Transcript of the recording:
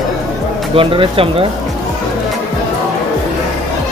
গন্ডারের চামড়া।